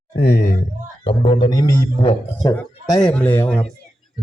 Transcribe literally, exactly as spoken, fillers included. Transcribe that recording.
นี่ลำดวนตอนนี้มีบวกหกแต้มแล้วครับ